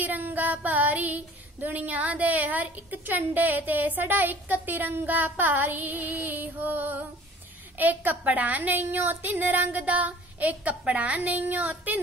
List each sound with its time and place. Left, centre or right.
0.0 s child singing: right
1.6 s a woman's voice: right
6.5 s music: right
7.7 s a woman's voice: right